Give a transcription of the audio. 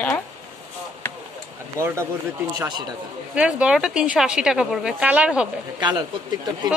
আর বড়টা পড়বে 380 টাকা। বড়টা 380 টাকা পড়বে। কালার হবে, কালার প্রত্যেকটা।